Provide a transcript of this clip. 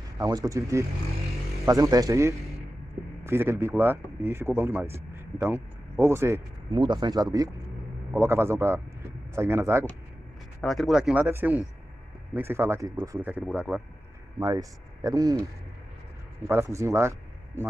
Aonde que eu tive que fazer um teste aí, fiz aquele bico lá e ficou bom demais. Então, ou você muda a frente lá do bico, coloca a vazão para sair menos água. Aquele buraquinho lá deve ser um, nem sei falar que grossura que é aquele buraco lá, mas é de um parafusinho lá,